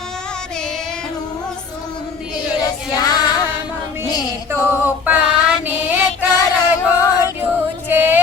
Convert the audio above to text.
રેણું સુંદર શ્યામ, મેં તો પાને કરગોડ્યું છે.